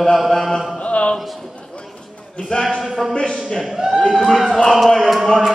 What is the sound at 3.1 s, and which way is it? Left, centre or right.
A man's voice, left.